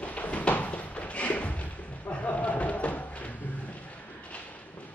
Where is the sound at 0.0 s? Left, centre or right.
Left.